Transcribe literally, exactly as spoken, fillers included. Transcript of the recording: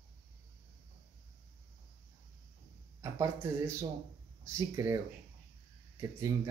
Aparte de eso, sí creo que tenga.